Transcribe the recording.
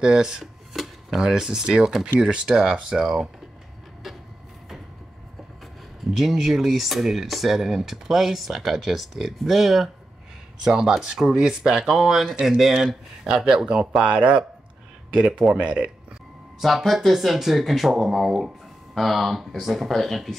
This. Now this is still computer stuff, so gingerly set it into place like I just did there. So I'm about to screw this back on, and then after that we're gonna fire it up, get it formatted. So I put this into controller mode. It's looking for the